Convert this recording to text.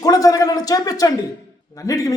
కుల జనగణన చేపించండి. అన్నిటికీ.